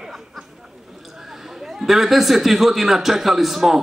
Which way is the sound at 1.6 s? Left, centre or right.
Centre.